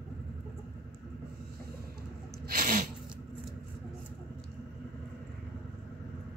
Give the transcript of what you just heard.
(no speech)